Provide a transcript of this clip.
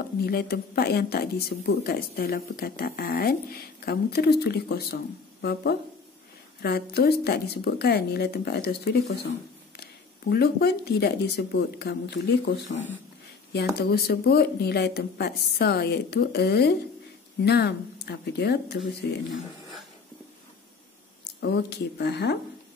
Nilai tempat yang tak disebut kat dalam perkataan, kamu terus tulis kosong. Berapa? Ratus tak disebutkan, nilai tempat ratus tulis kosong. Puluh pun tidak disebut, kamu tulis kosong. Yang terus sebut nilai tempat sa iaitu 6. Apa dia? Terus tulis 6. Okey, faham?